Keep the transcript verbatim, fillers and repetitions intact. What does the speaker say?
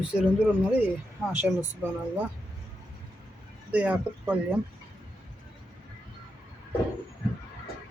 Durumları iyi. Maşallah subhanallah. Bu da yakut kolyem.